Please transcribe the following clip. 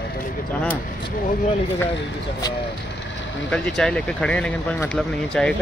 कहाँ? अंकल जी चाय लेके खड़े हैं, लेकिन कोई मतलब नहीं है चाय का।